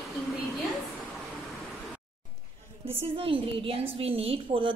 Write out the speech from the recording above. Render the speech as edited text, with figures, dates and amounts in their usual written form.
Ingredients. This is the ingredients we need for the